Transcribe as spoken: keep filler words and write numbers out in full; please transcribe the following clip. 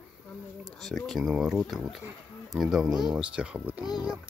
Всякие навороты. Вот недавно в новостях об этом было.